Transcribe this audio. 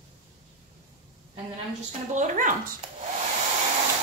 And then I'm just gonna blow it around.